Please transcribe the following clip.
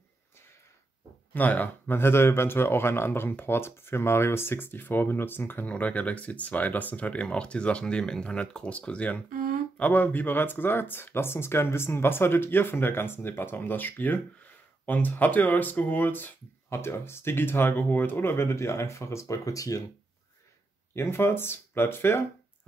Naja, man hätte eventuell auch einen anderen Port für Mario 64 benutzen können oder Galaxy 2. Das sind halt eben auch die Sachen, die im Internet groß kursieren. Aber wie bereits gesagt, lasst uns gern wissen, was haltet ihr von der ganzen Debatte um das Spiel? Und habt ihr euch's geholt? Habt ihr es digital geholt oder werdet ihr einfach es boykottieren? Jedenfalls, bleibt fair.